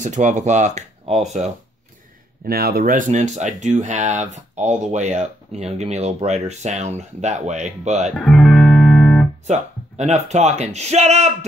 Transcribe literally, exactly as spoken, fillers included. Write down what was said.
At twelve o'clock also. And now the resonance I do have all the way up, you know, give me a little brighter sound that way, but so enough talking. Shut up!